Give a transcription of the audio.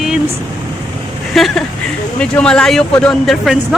Medyo malayo po doon, dear friends, no?